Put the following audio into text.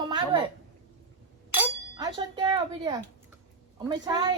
มาด้วย อ๊บอาชนแก้วพี่เดีย อ๋อไม่ใช่